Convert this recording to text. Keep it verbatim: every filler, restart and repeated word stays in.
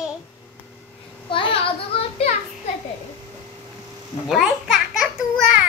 কয় অজগরটি আসতে বলো। কাকাতুয়া।